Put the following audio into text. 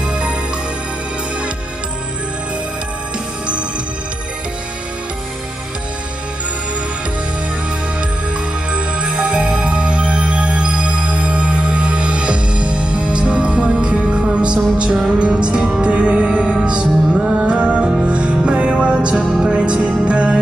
ทุกวันคือความทรงจำที่ดี เสมอ ไม่ว่าจะไปที่ใด